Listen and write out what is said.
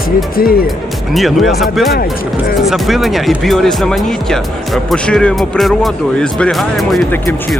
Цветы. Ні, ну я Благодать. Запилення і біорізноманіття, поширюємо природу і зберігаємо її таким чином.